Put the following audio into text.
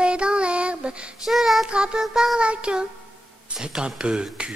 Dans l'herbe, je l'attrape par la queue. C'est un peu.